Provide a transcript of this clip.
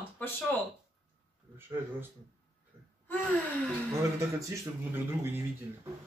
Пошел. Хорошо, классно. Надо так отсидеть, чтобы мы друг друга не видели.